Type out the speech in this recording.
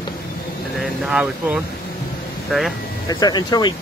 And then I was born. So yeah, and so until we